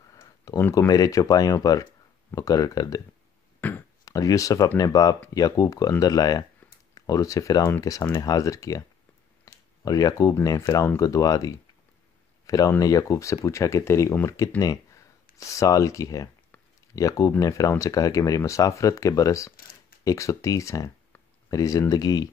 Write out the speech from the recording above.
तो उनको मेरे चौपाइयों पर मुकर्रर कर दे। और यूसुफ अपने बाप याकूब को अंदर लाया और उसे फ़िरौन के सामने हाज़िर किया। और याकूब ने फ़िरौन को दुआ दी। फ़िरौन ने याकूब से पूछा कि तेरी उम्र कितने साल की है? याकूब ने फ़िरौन से कहा कि मेरी मुसाफरत के बरस 130 हैं, मेरी ज़िंदगी।